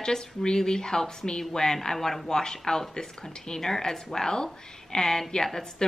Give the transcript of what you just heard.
It just really helps me when I want to wash out this container as well. And yeah, that's the